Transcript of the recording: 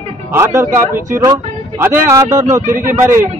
Order copy ఇచ్చిర్రో అదే ఆర్డర్ను తిరిగి మరి.